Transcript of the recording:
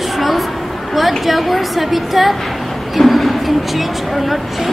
Shows what jaguar's habitat can change or not change.